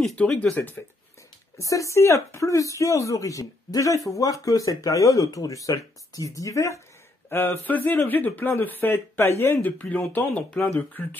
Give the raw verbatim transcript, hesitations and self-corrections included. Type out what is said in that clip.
Historique de cette fête. Celle-ci a plusieurs origines. Déjà, il faut voir que cette période autour du solstice d'hiver euh, faisait l'objet de plein de fêtes païennes depuis longtemps dans plein de cultures.